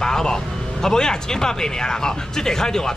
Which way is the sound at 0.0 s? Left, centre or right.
Centre.